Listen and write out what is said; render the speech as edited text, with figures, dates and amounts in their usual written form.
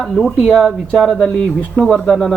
ಲೂಟಿಯ ವಿಚಾರದಲ್ಲಿ ವಿಷ್ಣುವರ್ಧನನ.